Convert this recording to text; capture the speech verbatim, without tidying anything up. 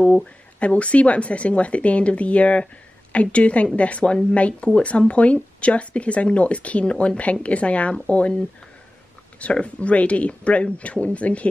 I will see what I'm sitting with at the end of the year. I do think this one might go at some point, just because I'm not as keen on pink as I am on sort of reddy brown tones, in case.